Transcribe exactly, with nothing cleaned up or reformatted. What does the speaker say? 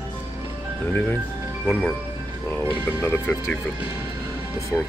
Anything? One more. Oh, it would have been another fifty for the four.